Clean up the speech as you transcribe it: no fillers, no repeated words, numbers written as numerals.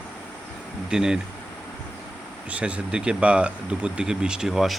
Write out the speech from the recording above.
দিনের শেষের দিকে বা দুপুর দিকে বৃষ্টি হওয়ার।